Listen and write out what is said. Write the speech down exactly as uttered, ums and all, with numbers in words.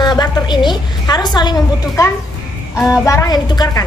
Barter ini harus saling membutuhkan uh, barang yang ditukarkan.